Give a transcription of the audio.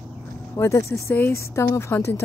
What does it say? Stung of Huntington.